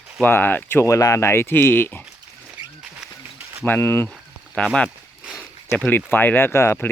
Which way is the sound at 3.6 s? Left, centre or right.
Left.